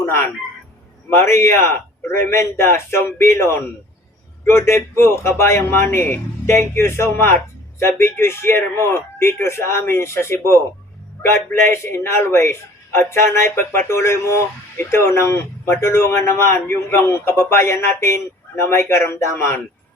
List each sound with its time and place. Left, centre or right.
0.0 s speech: left
11.7 s speech: left